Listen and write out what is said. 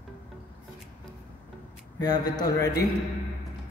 We have it already.